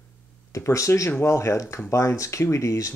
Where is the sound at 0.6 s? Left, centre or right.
Left.